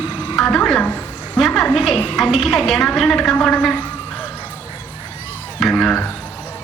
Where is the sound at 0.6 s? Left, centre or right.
Centre.